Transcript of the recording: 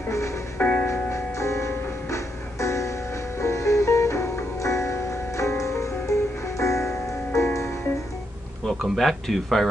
Welcome back to Fire.